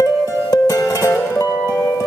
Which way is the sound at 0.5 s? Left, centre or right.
Left.